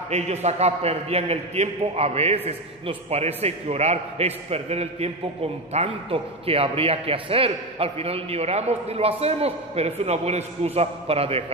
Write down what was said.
Ellos acá perdían el tiempo. A veces nos parece que orar es perder el tiempo con tanto que habría que hacer. Al final ni oramos ni lo hacemos, pero es una buena excusa para dejar.